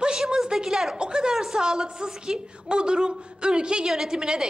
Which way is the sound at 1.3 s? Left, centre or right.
Centre.